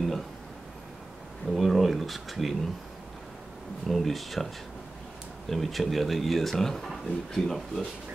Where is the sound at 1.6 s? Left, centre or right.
Centre.